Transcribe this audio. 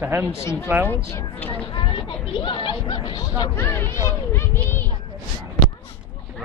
To hand some flowers.